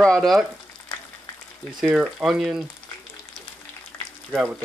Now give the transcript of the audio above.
Product. These here onion, forgot what